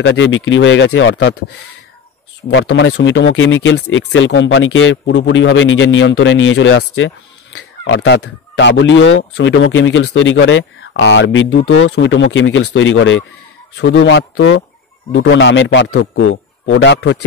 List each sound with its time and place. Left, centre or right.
0.0 s speech: left
2.4 s speech: left